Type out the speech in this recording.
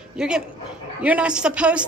You're not supposed